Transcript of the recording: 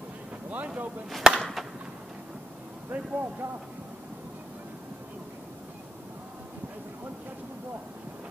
The line's open. Great ball, Kyle. That's an uncatchable ball.